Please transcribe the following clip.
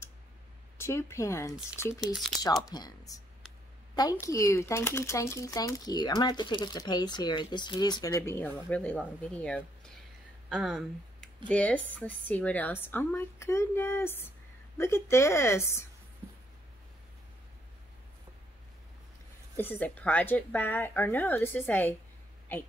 Two pins, two-piece shawl pins. Thank you, thank you, thank you, thank you. I'm going to have to pick up the pace here. This video is going to be a really long video. This, let's see what else. Oh my goodness. Look at this. This is a project bag, or no, this is a